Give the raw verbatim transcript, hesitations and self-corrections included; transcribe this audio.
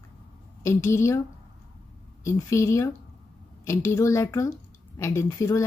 Anterior, inferior, anterolateral and inferolateral.